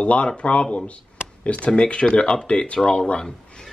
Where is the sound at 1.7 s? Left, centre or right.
Left.